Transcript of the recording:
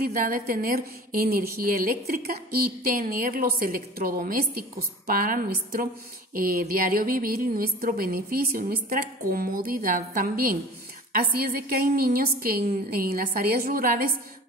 De tener energía eléctrica y tener los electrodomésticos para nuestro diario vivir y nuestro beneficio, nuestra comodidad también. Así es de que hay niños que en las áreas rurales.